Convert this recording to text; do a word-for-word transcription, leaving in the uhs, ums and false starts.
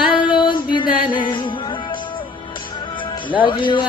Ló ń bí dání lọ́jọ́.